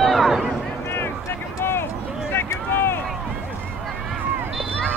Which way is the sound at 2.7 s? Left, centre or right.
Left.